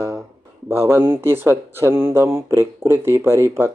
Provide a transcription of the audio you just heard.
భవంతి స్వచ్ఛందం ప్రకృతి.